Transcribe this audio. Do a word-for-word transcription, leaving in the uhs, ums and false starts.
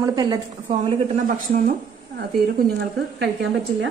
നമ്മൾ പെല്ലറ്റ് ഫോമിൽ കിട്ടുന്ന ഭക്ഷണമൊന്നും തീരെ കുഞ്ഞുങ്ങൾക്ക് കഴിക്കാൻ പറ്റില്ല.